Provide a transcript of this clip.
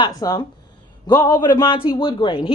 Got some. Go over to Monty Woodgrain. He